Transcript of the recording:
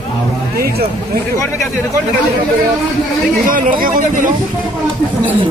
ठीक sir, record में कैसे, रिकॉर्ड में कैसे? लड़के को भी बुलाओ।